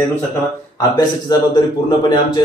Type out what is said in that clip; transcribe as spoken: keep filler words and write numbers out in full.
नुसार ठेवा. अभ्यासाची जबाबदारी पूर्णपणे आमच्या.